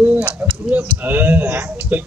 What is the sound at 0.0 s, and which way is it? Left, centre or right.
Speech, right.